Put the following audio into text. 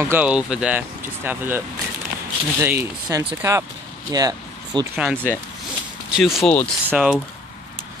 I'll go over there just to have a look. The centre cap, yeah, Ford Transit. Two Fords, so.